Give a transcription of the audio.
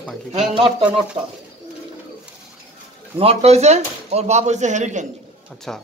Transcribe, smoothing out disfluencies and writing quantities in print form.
হ্যাঁ, নটটা হয়েছে, ওর বাপ হয়েছে হ্যারিকেন। আচ্ছা।